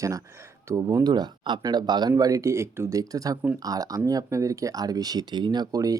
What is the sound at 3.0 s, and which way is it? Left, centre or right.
Speech, right.